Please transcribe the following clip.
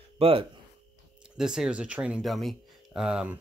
But this here is a training dummy.